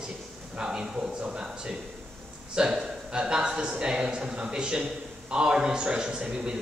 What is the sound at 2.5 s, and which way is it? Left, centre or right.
A man's voice, centre.